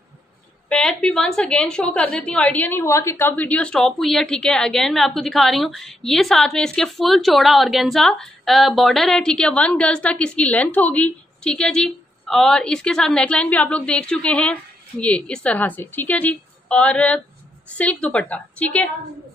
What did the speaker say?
Patch भी once again show कर देती हूँ, आइडिया नहीं हुआ कि कब वीडियो स्टॉप हुई है, ठीक है। अगेन मैं आपको दिखा रही हूँ। ये साथ में इसके फुल चौड़ा ऑर्गेन्जा बॉर्डर है, ठीक है। 1 गज तक इसकी लेंथ होगी, ठीक है जी। और इसके साथ नेकलाइन भी आप लोग देख चुके हैं, ये इस तरह से, ठीक है जी। और सिल्क दुपट्टा, ठीक है।